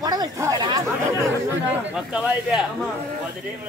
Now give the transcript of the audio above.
மக்கவா இது? முதலே.